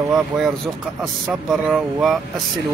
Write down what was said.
ويرزق الصبر والسلوان.